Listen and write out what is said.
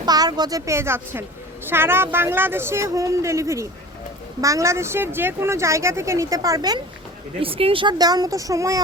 পার গজে পেয়ে যাচ্ছেন। সারা বাংলাদেশে হোম ডেলিভারি, বাংলাদেশের যে কোনো জায়গা থেকে নিতে পারবেন। স্ক্রিনশট দেওয়ার মতো সময়।